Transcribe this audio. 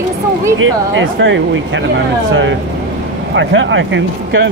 It's so weak. It's very weak at the moment, so I can go and